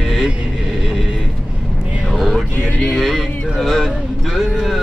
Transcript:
O geri döndü.